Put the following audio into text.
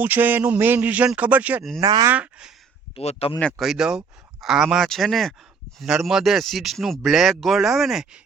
છે એનું main reason ખબર છે? ના તો તમને કહી દઉં, આમાં છે ને નર્મદે સીડ્સનું બ્લેક ગોલ્ડ આવે ને.